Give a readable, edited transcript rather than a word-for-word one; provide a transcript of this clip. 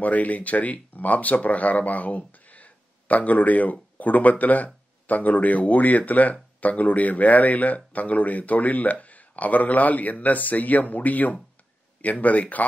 முறையிலையும் சரி, மாம்ச பிரகாரமாகவும் தங்களுடைய குடும்பத்துல, தங்களுடைய ஊழியத்துல, தங்களுடைய வேலையில, தங்களுடைய தொழில்ல அவர்களால் என்ன செய்ய முடியும் என்பதை.